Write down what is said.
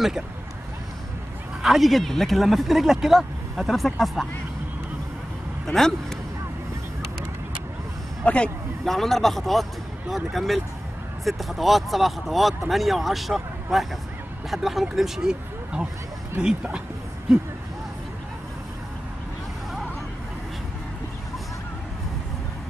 كده عادي جدا، لكن لما تتني رجلك كده هتلاقي نفسك أسرع. تمام؟ Okay، لو عملنا 4 خطوات نقعد نكمل 6 خطوات، 7 خطوات، 8 و10 وهكذا لحد ما إحنا ممكن نمشي إيه اهو بعيد بقى.